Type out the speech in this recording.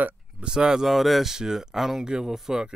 Besides all that shit, I don't give a fuck.